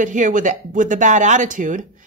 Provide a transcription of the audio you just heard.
Here with the bad attitude.